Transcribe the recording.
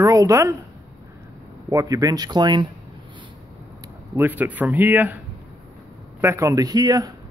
You're all done. Wipe your bench clean. Lift it from here back onto here.